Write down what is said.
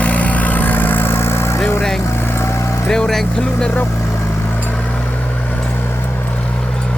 เร็วแรง เร็วแรงทะลุนรก